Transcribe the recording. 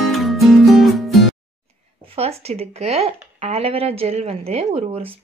first இதுக்கு aloe vera gel வந்து ஒரு